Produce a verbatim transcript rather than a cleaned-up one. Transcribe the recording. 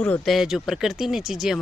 होता है। जो प्रकृति ने चीज़ें।